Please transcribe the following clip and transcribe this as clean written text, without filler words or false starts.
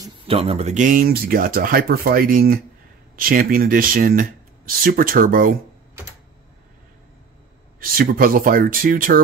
Don't remember the games. You got Hyper Fighting, Champion Edition, Super Turbo, Super Puzzle Fighter 2 Turbo.